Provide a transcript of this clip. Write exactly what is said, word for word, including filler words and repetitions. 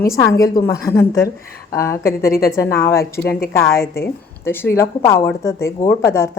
मी सांगेल तुम्हाला नंतर कधीतरी त्याचं नाव ॲक्च्युली आणि ते काय आहे ते. तर श्रीला खूप आवडतं ते गोड पदार्थ.